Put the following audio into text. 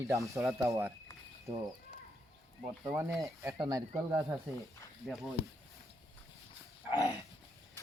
Damchhara tower. তো বর্তমানে একটা নারকেল গাছ আছে, দেখুন।